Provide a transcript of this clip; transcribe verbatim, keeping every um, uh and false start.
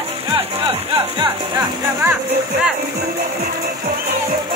Ya, ya, ya, ya, ya, ya, ya.